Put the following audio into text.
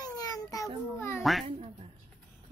Kita mau makan apa?